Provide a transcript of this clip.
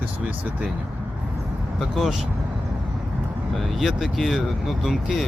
Свою святиню. Також є такі, ну, думки.